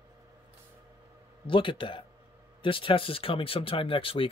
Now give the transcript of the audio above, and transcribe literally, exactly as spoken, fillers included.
Look at that. This test is coming sometime next week.